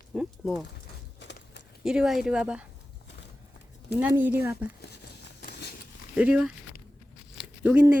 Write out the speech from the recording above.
응? 뭐? 이리 와, 이리 와봐. 이남이 이리 와봐. 이리 와. 여기 있네.